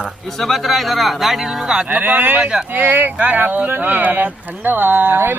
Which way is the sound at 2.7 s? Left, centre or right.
Right.